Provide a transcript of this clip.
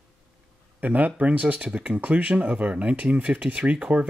And that brings us to the conclusion of our 1953 Corvette.